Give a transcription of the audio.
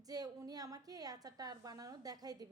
যে উনি আমাকে এই আচারটা আর বানানো দেখাই দিবে।